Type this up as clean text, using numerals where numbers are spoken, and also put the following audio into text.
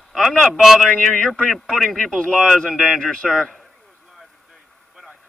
I'm not bothering you. You're putting people's lives in danger, sir.